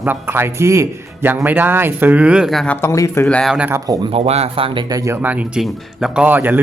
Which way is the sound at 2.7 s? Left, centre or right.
Left.